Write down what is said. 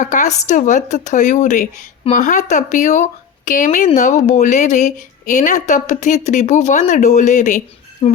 કાષ્ઠવત થયું રે. મહાતપિયો કેમે નવ બોલે રે? એના તપથી ત્રિભુવન ડોલે રે.